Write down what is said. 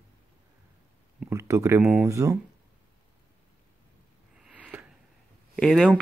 Molto cremoso. Ed è un